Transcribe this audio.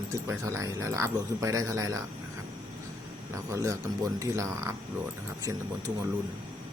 นทึกไปเท่าไหร่แล้วเราอัปโหลดขึ้นไปได้เท่าไหร่แล้วนะครับ เราก็เลือกตำบลที่เราอัปโหลดนะครับ เช่นตำบลทุ่งอรุณ